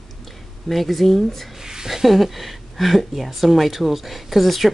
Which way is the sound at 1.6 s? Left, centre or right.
Centre.